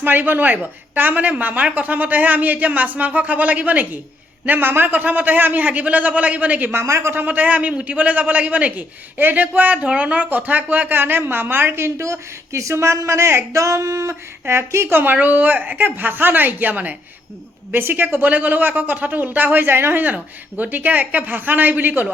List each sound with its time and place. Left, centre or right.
0.0 s a man's voice: right
6.8 s a man's voice: right
7.1 s a man's voice: right
13.6 s speech: right